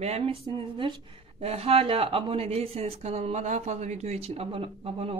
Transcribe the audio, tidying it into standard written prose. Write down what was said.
Beğenmişsinizdir. Hala abone değilseniz kanalıma daha fazla video için abone.